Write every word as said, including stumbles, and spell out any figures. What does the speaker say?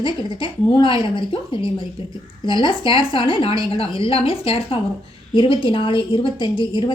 கிட்டத்தட்ட மூணாயிரம் வரைக்கும் இதனுடைய மதிப்பு இருக்குது. இதெல்லாம் ஸ்கேர்ஸான நாணயங்கள் தான். எல்லாமே ஸ்கேர்ஸ் தான் வரும். இருபத்தி நாலு, இருபத்தஞ்சி, இருபத்தி.